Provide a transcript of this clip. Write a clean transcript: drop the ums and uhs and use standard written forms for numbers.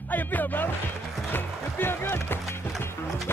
How you feel, brother? You feel good?